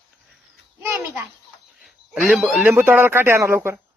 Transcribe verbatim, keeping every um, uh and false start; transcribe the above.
नाही मी काय. लिंबू लिंबू तोडायला काठी आणा लवकर.